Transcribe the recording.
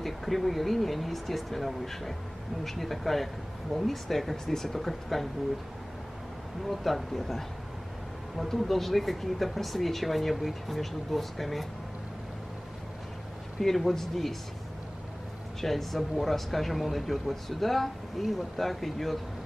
Эти кривые линии, они естественно вышли. Ну уж не такая как волнистая, как здесь, а то как ткань будет. Ну вот так где-то. Вот тут должны какие-то просвечивания быть между досками. Теперь вот здесь часть забора, скажем, он идет вот сюда и вот так идет.